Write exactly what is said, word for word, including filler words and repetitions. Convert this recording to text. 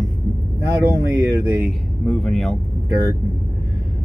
Not only are they moving, you know, dirt and